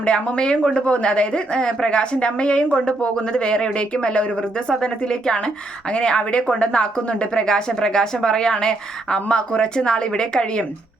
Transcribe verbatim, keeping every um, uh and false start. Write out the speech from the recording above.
അമ്മമ്മയെയും കൊണ്ടുപോകുന്നത്, അതായത് പ്രകാശന്റെ അമ്മയെയും കൊണ്ടുപോകുന്നത് വേറെ എവിടേക്കുമല്ല, ഒരു വൃദ്ധസദനത്തിലേക്കാണ്. അങ്ങനെ അവിടെ കൊണ്ടുവന്നാക്കുന്നുണ്ട് പ്രകാശൻ. പ്രകാശൻ പറയാണ്, അമ്മ കുറച്ച് നാൾ ഇവിടെ കഴിയും.